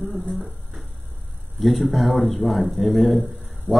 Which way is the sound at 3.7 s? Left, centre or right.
Right.